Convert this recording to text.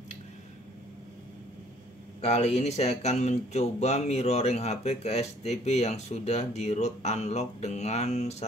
Kali ini saya akan mencoba mirroring HP ke STB yang sudah di root unlock dengan.